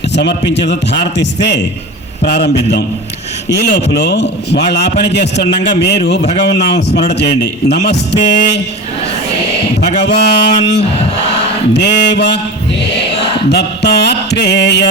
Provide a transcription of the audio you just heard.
సమర్పించిన తర్వాత హారతిస్తే ప్రారంభిద్దాం. ఈ లోపల వాళ్ళు ఆ పని చేస్తుండగా మీరు భగవన్నామ స్మరణ చేయండి. నమస్తే భగవాన్ దేవ దత్తాత్రేయ.